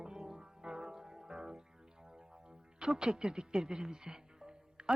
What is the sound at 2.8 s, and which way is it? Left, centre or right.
Speech, right.